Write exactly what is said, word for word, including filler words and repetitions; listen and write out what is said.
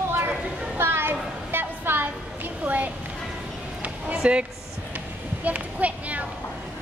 Four, five. That was five. You quit. Six. You have to quit now.